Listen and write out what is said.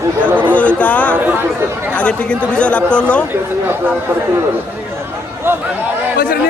প্রতিযোগিতা আগেরটি কিন্তু বিজয় লাভ করলো।